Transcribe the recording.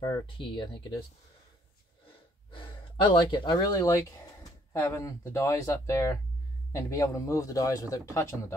I think it is. I like it. I really like having the dies up there and to be able to move the dies without touching the